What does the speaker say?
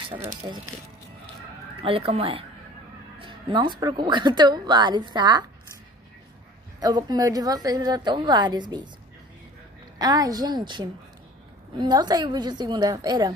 Mostrar pra vocês aqui. Olha como é. Não se preocupe que eu tenho vários, tá? Eu vou comer o de vocês, mas eu tenho vários, bicho. Ai, gente. Não saiu o vídeo segunda-feira.